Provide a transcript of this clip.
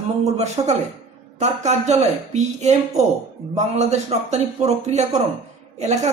মঙ্গলবার সকালে তার কার্যালয়ে পিএমও বাংলাদেশ রপ্তানি প্রক্রিয়াকরণ এলাকা।